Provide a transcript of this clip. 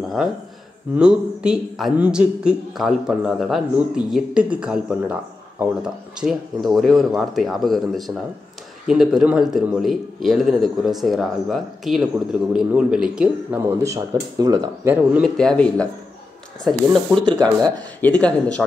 105க்கு கால் பண்ணாதடா, 108க்கு கால் பண்ணுடா, அவ்வளோதான். சரியா? இந்த ஒரே ஒரு வார்த்தை ஞாபகம் இருந்துச்சுன்னா இந்த பெருமாள் திருமொழி எழுதினது குலசேகர ஆழ்வார், கீழே கொடுத்துருக்கக்கூடிய நூல்வெளிக்கு நம்ம வந்து ஷார்ட்கட் இவ்வளோ தான், வேறு ஒன்றுமே தேவையில்லை. சார் என்ன கொடுத்துருக்காங்க, எதுக்காக இந்த ஷார்ட்